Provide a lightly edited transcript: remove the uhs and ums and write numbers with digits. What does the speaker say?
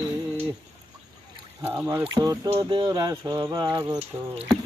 আমার ছোট দেওরা স্বভাব তো।